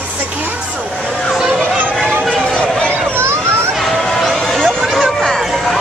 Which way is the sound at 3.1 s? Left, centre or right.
Right.